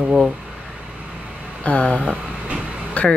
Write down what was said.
Curve.